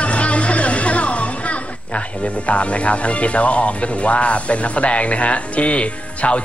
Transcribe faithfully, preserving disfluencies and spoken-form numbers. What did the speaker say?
การเฉลิมฉลองค่ะ อ่ะอย่าลืมติดตามนะครับ ทั้งพีทแล้วก็ออมก็ถือว่าเป็นนักแสดงนะฮะที่ชาว